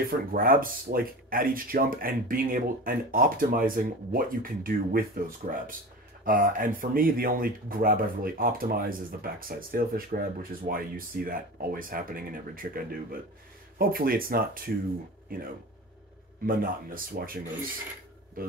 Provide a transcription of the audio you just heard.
Different grabs like at each jump and being able and optimizing what you can do with those grabs. And for me, the only grab I've really optimized is the backside stalefish grab, which is why you see that always happening in every trick I do. But hopefully it's not too, you know, monotonous watching those.